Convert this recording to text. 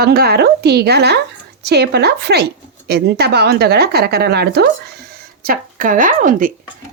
బంగారు తీగల చేపల ఫ్రై ఎంత బాగుందో కదా, కరకరలాడుతూ చక్కగా ఉంది.